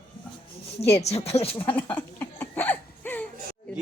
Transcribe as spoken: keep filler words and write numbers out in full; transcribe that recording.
Gate చెప్పాలి.